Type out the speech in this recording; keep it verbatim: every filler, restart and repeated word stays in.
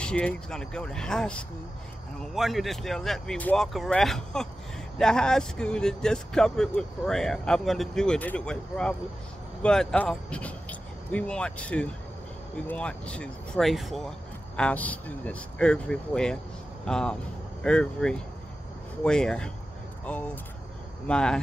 Year he's gonna go to high school, and I'm wondering if they'll let me walk around the high school and just cover it with prayer. I'm gonna do it anyway, probably. But uh, we want to, we want to pray for our students everywhere, um, everywhere. Oh my.